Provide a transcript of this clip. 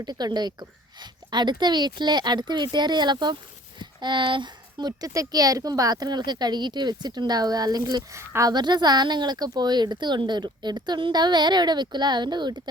കൊണ്ട് വെക്കും. അടുത്ത വീട്ടുകാർ ചിലപ്പം മുറ്റത്തൊക്കെ ആയിരിക്കും പാത്രങ്ങളൊക്കെ കഴുകിയിട്ട് വെച്ചിട്ടുണ്ടാവുക. അല്ലെങ്കിൽ അവരുടെ സാധനങ്ങളൊക്കെ പോയി എടുത്ത് കൊണ്ടുവരും. എടുത്തുകൊണ്ട് വേറെ എവിടെ വെക്കില്ല, അവന്റെ വീട്ടിൽ.